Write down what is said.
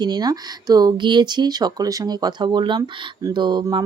চিনি না। তো গিয়েছি, সকলের সঙ্গে কথা বললাম। তো মামা।